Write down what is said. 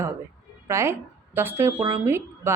হবে প্রায় 10 থেকে 15 মিনিট বা।